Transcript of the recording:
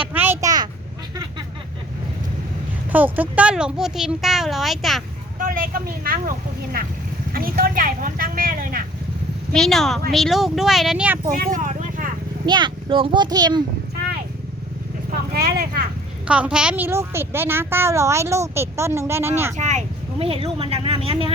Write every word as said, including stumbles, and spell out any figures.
บให้จ้ะ ถูกทุกต้นหลวงปู่ทิมเก้าร้อยจ้ะ ต้นเล็กก็มีมั้งหลวงปู่ทิมน่ะ อันนี้ต้นใหญ่พร้อมตั้งแม่เลยน่ะ มีหน่อมีลูกด้วยนะเนี่ยหลวงปู่ แม่หน่อด้วยค่ะ เนี่ยหลวงปู่ทิม ใช่ ของแท้เลยค่ะ ของแท้มีลูกติดด้วยนะเก้าร้อยลูกติดต้นหนึ่งด้วยนะเนี่ย ใช่หนูไม่เห็นลูกมันดังหน้าไม่งั้นไม่